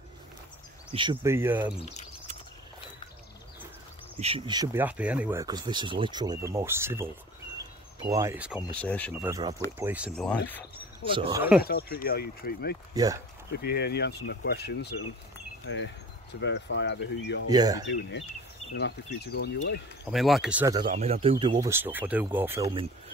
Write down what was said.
You should be happy anyway, because this is literally the most civil, politest conversation I've ever had with police in my life. Well, so like I said, I'll treat you how you treat me. Yeah. If you're here and you answer my questions and to verify either who you are or what you're doing here, then I'm happy for you to go on your way. I mean, like I said, I do do other stuff. I do go filming.